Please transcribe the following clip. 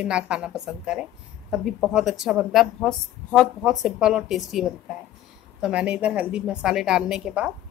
ना खाना पसंद करें तब भी बहुत अच्छा बनता है, बहुत बहुत बहुत सिंपल और टेस्टी बनता है। तो मैंने इधर हल्दी मसाले डालने के बाद।